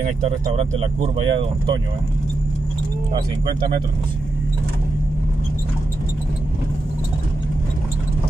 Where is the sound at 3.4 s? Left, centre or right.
Centre.